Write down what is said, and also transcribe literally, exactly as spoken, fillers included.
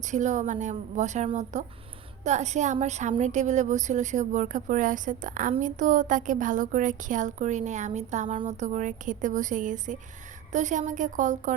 ছিল মানে বসার মতো। তো সে আমার সামনের টেবিলে বসছিল, সে বোরখা পরে আসছে। তো আমি তো তাকে ভালো করে খেয়াল করি নাই, আমি তো আমার মতো করে খেতে বসে গেছি। তো সে আমাকে কল করে।